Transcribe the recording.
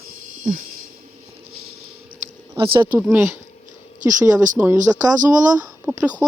А це тут ми ті, що я весною заказувала, поприходили.